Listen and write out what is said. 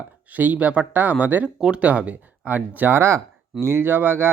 সেই ব্যাপারটা আমাদের করতে হবে। আর যারা নীল জবা গাছ।